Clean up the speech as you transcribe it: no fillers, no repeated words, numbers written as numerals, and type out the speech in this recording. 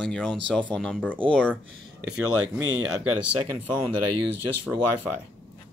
Your own cell phone number, or if you're like me, I've got a second phone that I use just for Wi-Fi.